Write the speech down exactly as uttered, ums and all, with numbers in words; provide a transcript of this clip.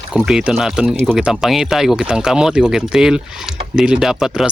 Kumpleto naton, igwa kitang pangita, igwa kitang kamot, igwa kitang tail. Dili dapat.